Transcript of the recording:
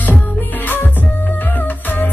Show me how to love.